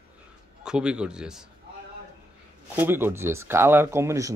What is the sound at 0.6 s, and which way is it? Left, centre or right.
Speech, centre.